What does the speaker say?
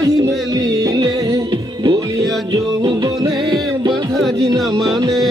মেলিলে বলিয়া যৌবনে বাধা নামানে।